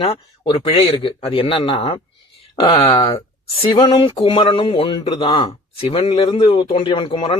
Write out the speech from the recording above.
ஒரு பிழை இருக்கு. அது என்னன்னா, சிவனும் குமரனும் ஒன்றுதான். சிவனிலிருந்து தோன்றியவன் குமரன்.